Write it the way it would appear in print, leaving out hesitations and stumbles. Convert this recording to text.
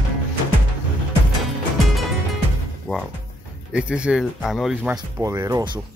Wow. Este es el anolis más poderoso.